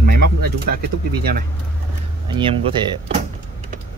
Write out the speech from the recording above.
Máy móc nữa chúng ta kết thúc cái video này. Anh em có thể.